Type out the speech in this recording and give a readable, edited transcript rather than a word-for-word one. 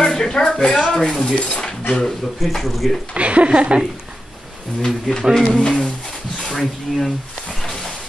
Your turkey up. That screen will get, the picture will get like this big. And then it'll get big again, shrink in.